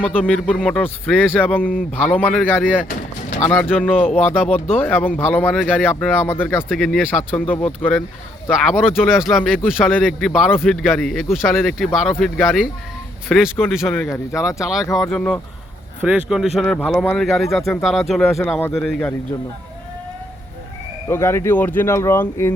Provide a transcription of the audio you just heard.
মতো Mirpur motors fresh এবং ভালো মানের গাড়ি আনার জন্য ওয়াদাবদ্ধ এবং ভালো মানের গাড়ি আপনারা আমাদের কাছ থেকে নিয়ে স্বাচ্ছন্দ্য বোধ করেন। তো আবারও চলে আসলাম 21 সালের একটি 12 ফিট গাড়ি, 21 সালের একটি 12 ফিট গাড়ি, ফ্রেশ কন্ডিশনের গাড়ি। যারা চালায় খাওয়ার জন্য ফ্রেশ কন্ডিশনের ভালো মানের গাড়ি চাচ্ছেন, তারা চলে আসেন আমাদের এই গাড়ির জন্য। তো গাড়িটি অরিজিনাল রং।